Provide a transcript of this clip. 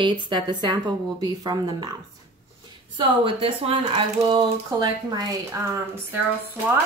That the sample will be from the mouth. So with this one, I will collect my sterile swab.